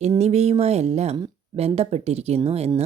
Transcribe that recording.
എന്നിവയുമായെല്ലാം ബന്ധപ്പെട്ടിരിക്കുന്നു എന്ന്.